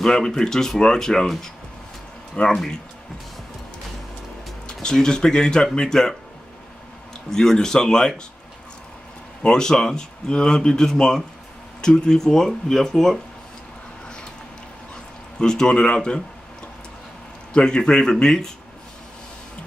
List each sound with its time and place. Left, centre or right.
0.0 s speech: centre
2.4 s speech: left
4.8 s speech: centre
7.2 s speech: centre
9.4 s speech: centre
15.3 s speech: centre
17.5 s speech: left